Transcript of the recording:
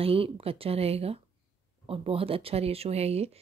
ही कच्चा रहेगा और बहुत अच्छा रेशो है ये।